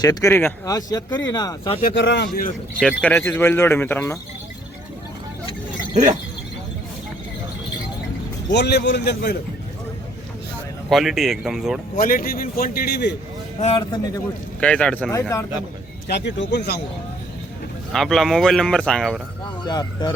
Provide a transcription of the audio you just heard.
शेतकरी का? हा, शेतकरी ना, 7 एकर राहणार. शेतकऱ्याचीच बैलजोड आहे मित्रांनो. बोलले बोलून देत पहिलं. क्वालिटी एकदम जोड. क्वालिटी बी, क्वांटिटी बी, काय अडचण नाही त्या गोष्टी. काहीच अडचण नाही का? काहीच अडचण नाही, छाती ठोकून सांगू. आपला मोबाईल नंबर सांगा बरं. 76.